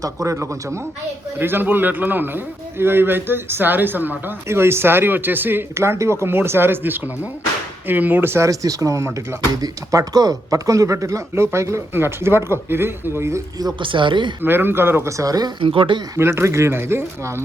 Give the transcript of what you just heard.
తక్కువ రేట్లో, కొంచెము రీజనబుల్ రేట్లోనే ఉన్నాయి. ఇక ఇవైతే శారీస్ అన్నమాట. ఇగో ఈ శారీ వచ్చేసి ఇట్లాంటివి ఒక 3 శారీస్ తీసుకున్నాము. ఇవి 3 శారీస్ తీసుకున్నాం అనమాట. ఇట్లా ఇది పట్టుకో, పట్టుకొని చూపెట్టు ఇట్లా లేవు పైకి లేవు. ఇంకా ఇది పట్టుకో. ఇది ఇగో ఇది ఒక శారీ, మెరూన్ కలర్ ఒక శారీ, ఇంకోటి మిలిటరీ గ్రీన్ ఇది.